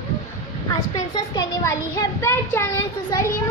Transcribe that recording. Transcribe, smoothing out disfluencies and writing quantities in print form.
आज प्रिंसेस करने वाली है बेड चैलेंज। तो चलिए।